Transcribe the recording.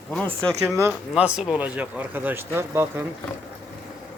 Bunun sökümü nasıl olacak arkadaşlar? Bakın.